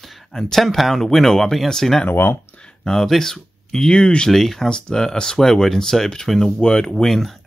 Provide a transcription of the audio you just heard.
And £10 Winnall. I bet you haven't seen that in a while. Now this usually has a swear word inserted between the word win